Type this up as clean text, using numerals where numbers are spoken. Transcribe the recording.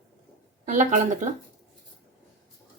நல்லா கலந்துக்கலாம்.